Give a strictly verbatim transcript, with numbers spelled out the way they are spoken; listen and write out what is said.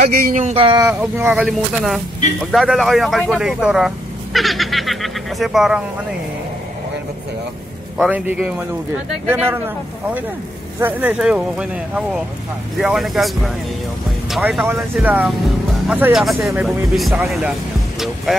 Lagi yung ka, huwag niyo kakalimutan ha. Magdadala kayo ng calculator ha. Kasi parang ano eh. Okay na ba ito sa'yo? Para hindi kayo malugi. Hindi, meron na. Okay na. Sa, hindi, sa'yo, okay na yan. Ako, hindi ako nagkagaganyan. Makita ko lang sila, masaya kasi may bumibili sa kanila. Kaya